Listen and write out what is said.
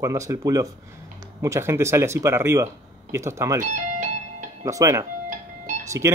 Cuando hace el pull off. Mucha gente sale así para arriba y esto está mal. No suena. Si quieren.